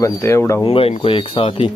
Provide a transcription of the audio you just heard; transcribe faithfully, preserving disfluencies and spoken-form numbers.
बनते हैं, उड़ाऊंगा इनको एक साथ ही।